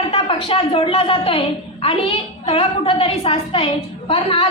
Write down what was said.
पक्षात जोडला जातोय आणि तळं कुठंतरी साचतंय, पण आज.